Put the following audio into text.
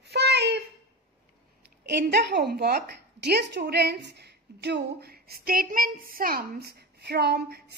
5. In the homework, dear students, do statement sums from